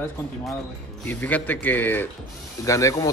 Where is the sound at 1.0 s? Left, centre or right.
Centre.